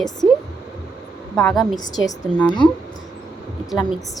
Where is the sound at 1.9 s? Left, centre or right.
Centre.